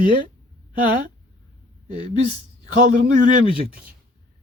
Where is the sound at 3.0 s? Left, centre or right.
Right.